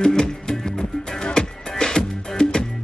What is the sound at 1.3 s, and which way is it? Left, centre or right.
Music, left.